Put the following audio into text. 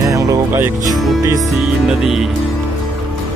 हम लोगों का एक छोटी सी नदी।